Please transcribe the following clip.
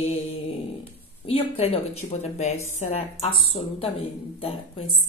Io credo che ci potrebbe essere assolutamente questa.